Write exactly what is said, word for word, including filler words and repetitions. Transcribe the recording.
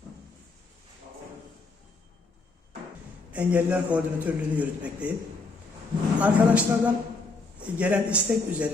Engelliler Koordinatörlüğünü yürütmekteyim. Arkadaşlardan gelen istek üzerine.